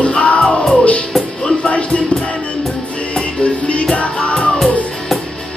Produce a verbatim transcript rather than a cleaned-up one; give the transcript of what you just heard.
Rausch und weicht dem brennenden Segelflieger aus.